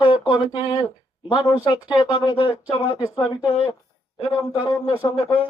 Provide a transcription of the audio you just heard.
Committee মানুষ আজকে বাংলাদেশ জামাত ইসলামীতে এবং তার অন্য সংগঠন।